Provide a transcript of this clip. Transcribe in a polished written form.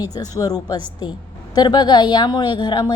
स्वरूप असते. तर बघा, यामुळे घरामध्ये.